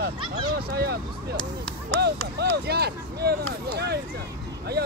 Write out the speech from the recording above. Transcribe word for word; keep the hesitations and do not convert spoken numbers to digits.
Хорош, Аяз, успел. Пауза, пауза. Смена, меняемся. Аяз.